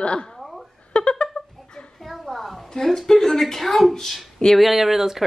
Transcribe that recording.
No. It's a pillow. Dad, it's bigger than a couch. Yeah, we got to get rid of those curtains.